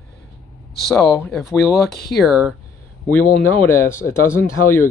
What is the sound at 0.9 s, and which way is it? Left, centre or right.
Speech, centre.